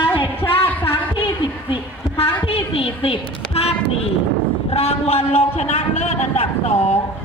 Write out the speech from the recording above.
แห่งชาติครั้งที่14ครั้งที่ 40 ภาค 4 รางวัลรองชนะเลิศอันดับ 2